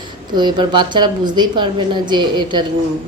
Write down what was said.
তো এবার বাচ্চারা বুঝতেই পারবে না যে এটা।